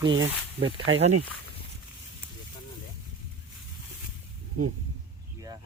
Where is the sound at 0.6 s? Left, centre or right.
Right.